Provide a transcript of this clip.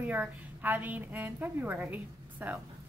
We are having in February. So.